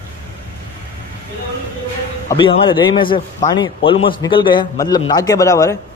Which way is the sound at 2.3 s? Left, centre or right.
Centre.